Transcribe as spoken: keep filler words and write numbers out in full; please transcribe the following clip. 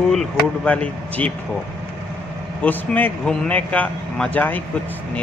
Full hood वाली jeep हो, उसमें घूमने का मज़ा ही कुछ।